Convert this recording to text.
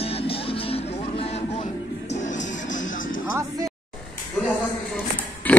हाथ से।